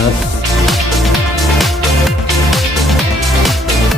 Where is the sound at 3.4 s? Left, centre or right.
Centre.